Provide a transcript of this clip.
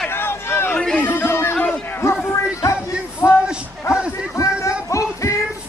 Ladies and gentlemen, referee Captain Flash has declared that both teams